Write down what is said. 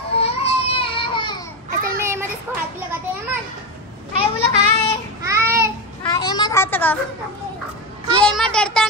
असल में अहमद इसको हाथ भी लगाते हैं। अहमद हाय बोलो, हाय हाय हाय। अहमद हाथ लगाओ। ये अहमद डरता।